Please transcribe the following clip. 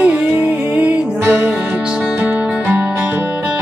Legs.